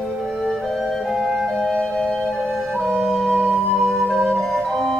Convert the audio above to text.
(no speech)